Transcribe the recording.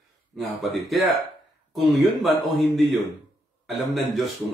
Mga kapatid. Kaya kung yun man o hindi yun, alam ng Diyos kung